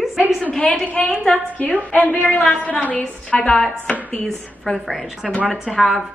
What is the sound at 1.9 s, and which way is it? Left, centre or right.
A woman's voice, left.